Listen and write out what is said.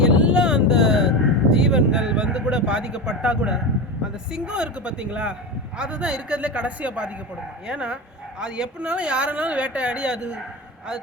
எல்லாம் அந்த ஜீவன்கள் வந்து கூட பாதிக்கப்பட்டால் கூட அந்த சிங்கம் இருக்குது பார்த்தீங்களா, அதுதான் இருக்கிறதுலே கடைசியாக பாதிக்கப்படும். ஏன்னா அது எப்படினாலும் யாருனாலும் வேட்டையாடி அது அது.